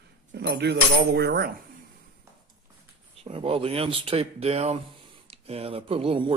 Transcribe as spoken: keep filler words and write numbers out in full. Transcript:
And I'll do that all the way around. So I have all the ends taped down, and I put a little more